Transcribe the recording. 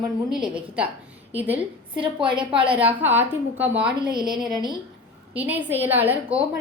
முன்னிலை வகித்தார். இதில் சிறப்பு அழைப்பாளராக அதிமுக மாநில இளைஞரணி இணை செயலாளர் கோமல்.